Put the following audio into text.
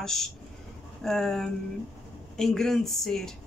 Engrandecer.